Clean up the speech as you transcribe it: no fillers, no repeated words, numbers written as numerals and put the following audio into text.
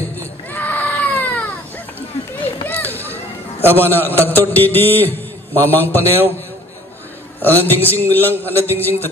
Abana Doctor DD Mamang Paneo. Ana ding jing lang, ana ding jing ta.